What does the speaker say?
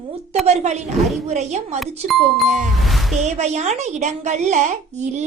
மூத்தவர்களின் அறிவுரையை மதிச்சுக்கோங்க. தேவையான இடங்கள்ல.